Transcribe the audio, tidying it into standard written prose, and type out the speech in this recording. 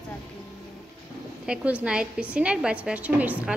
Թեկուզ նա այդպիսին էր, բայց վերջում իր սխալը։